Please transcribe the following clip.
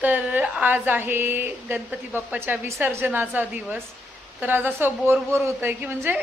तर आज आहे गणपती बाप्पाच्या विसर्जनाचा दिवस. तर आज असं बोर बोर होत आहे की म्हणजे.